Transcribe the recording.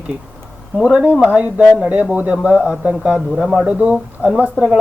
ಮೂರನೇ ಮಹಾಯುದ್ಧ ನಡೆಯಬಹುದೆಂಬ ಆತಂಕ ದೂರ ಮಾಡೋದು, ಅಣ್ವಸ್ತ್ರಗಳ.